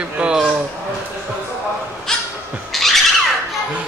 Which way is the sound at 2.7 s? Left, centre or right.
Centre.